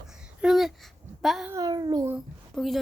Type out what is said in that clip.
그러면 바로 보기 전.